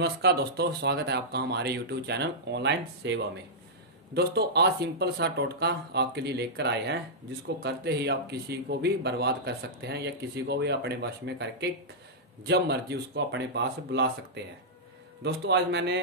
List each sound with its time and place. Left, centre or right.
0.0 s speech: right